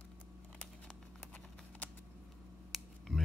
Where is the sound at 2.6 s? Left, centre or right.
Centre.